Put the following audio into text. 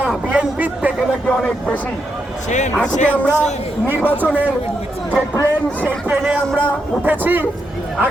বিএনপির থেকে নাকি অনেক বেশি। আজকে আমরা নির্বাচনের যে ট্রেন, সেই ট্রেনে আমরা উঠেছি।